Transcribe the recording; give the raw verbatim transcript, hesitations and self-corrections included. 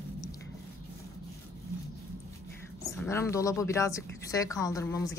Sanırım dolabı birazcık yükseğe kaldırmamız